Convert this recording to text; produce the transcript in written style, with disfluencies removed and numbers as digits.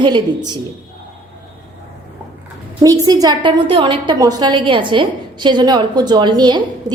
ঢেলে দিচ্ছি। মিক্সির জারটার মধ্যে অনেকটা মশলা লেগে আছে, সেজন্য অল্প জল নিয়ে।